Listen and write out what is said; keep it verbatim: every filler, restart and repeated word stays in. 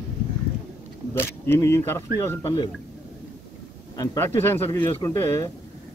ఈయన ఈయన కరప్షన్ చేయాల్సిన పని లేదు. ఆయన ప్రాక్టీస్ ఆయన సరిగ్గా చేసుకుంటే.